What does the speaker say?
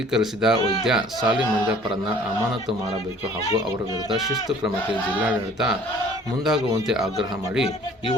ಸ್ವೀಕರಿಸಿದ ವೈದ್ಯ ಸಾಲಿ ಮಂಜಪ್ಪರನ್ನ ಅಮಾನತು ಮಾಡಬೇಕು ಹಾಗೂ ಅವರ ವಿರುದ್ಧ ಶಿಸ್ತು ಕ್ರಮಕ್ಕೆ ಜಿಲ್ಲಾಡಳಿತ ಮುಂದಾಗುವಂತೆ ಆಗ್ರಹ ಮಾಡಿ. ಈ.